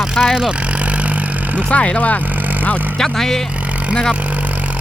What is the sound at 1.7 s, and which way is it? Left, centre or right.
Speech, left.